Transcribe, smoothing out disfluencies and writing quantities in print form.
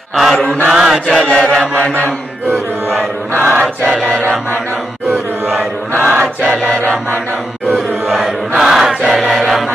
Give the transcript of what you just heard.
Arunachal ரமணம் Guru Arunachal ரமணம் Guru Arunachal ரமணம் Guru Arunachal.